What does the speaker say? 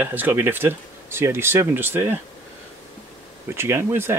Has got to be lifted. C87 just there. Which again, where's that?